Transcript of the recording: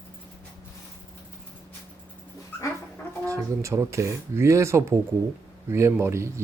지금 저렇게 위에서 보고 위에 머리.